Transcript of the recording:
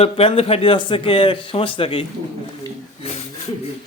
Pan ফাটি যাচ্ছে, কে সমস্যা কি?